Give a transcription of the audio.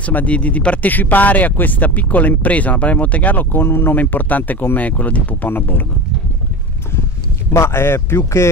Insomma, di partecipare a questa piccola impresa, una Parigi Monte Carlo, con un nome importante come quello di Poupon a bordo? Ma più che